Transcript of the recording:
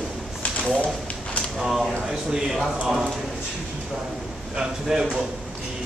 Small. Actually, today the